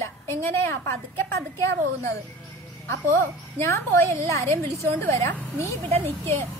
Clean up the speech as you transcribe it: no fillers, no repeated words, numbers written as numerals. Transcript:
എങ്ങനെയാ പതുക്കെ പതുക്കെയാ പോകുന്നത്. അപ്പോ ഞാൻ പോയി എല്ലാരെയും വിളിച്ചോണ്ട് വരാം, നീ ഇവിടെ നിക്ക്.